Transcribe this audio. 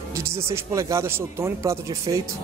De 16 polegadas, Soutone, prato de efeito.